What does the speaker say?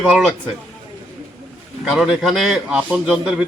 ভালো লাগছে, কারণ এখানে আপনজনদের।